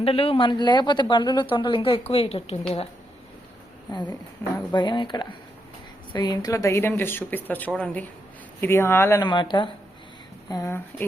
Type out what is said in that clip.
ఎండలు మనకి లేకపోతే బండ్లు తొండలు ఇంకా ఎక్కువ అయ్యేటట్టుంది కదా. అది నాకు భయం ఇక్కడ. సో ఇంట్లో ధైర్యం చేసి చూపిస్తా చూడండి. ఇది హాల్ అనమాట.